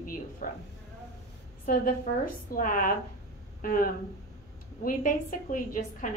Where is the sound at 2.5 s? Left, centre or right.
Left.